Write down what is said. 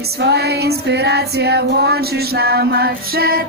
Swoje inspiracje łączysz na mak.